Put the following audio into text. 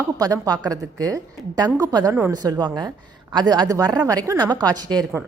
பதம் பார்க்குறதுக்கு டங்கு பதம்னு ஒன்று சொல்லுவாங்க. அது வர்ற வரைக்கும் நம்ம காய்ச்சிட்டே இருக்கணும்.